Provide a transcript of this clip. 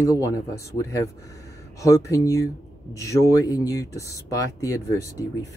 One of us would have hope in you, joy in you, despite the adversity we